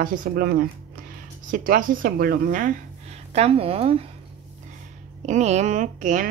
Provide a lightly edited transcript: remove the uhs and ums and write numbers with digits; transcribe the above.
Situasi sebelumnya kamu ini mungkin.